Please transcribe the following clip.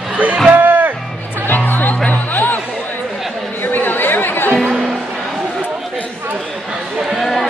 Here we go, here we go.